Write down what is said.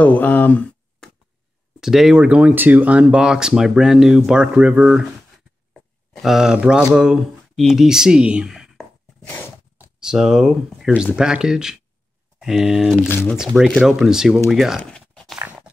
Today we're going to unbox my brand new Bark River Bravo EDC. So here's the package, and let's break it open and see what we got.